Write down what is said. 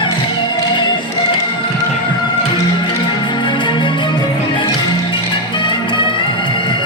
(no speech)